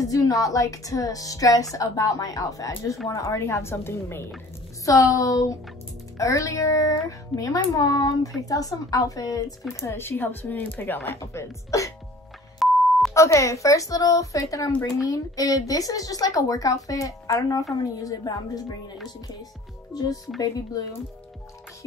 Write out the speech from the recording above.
Do not like to stress about my outfit. I just want to already have something made. So earlier, me and my mom picked out some outfits because she helps me pick out my outfits. Okay, first little fit that I'm bringing, this is just like a workout fit. I don't know if I'm gonna use it, but I'm just bringing it just in case. Just baby blue.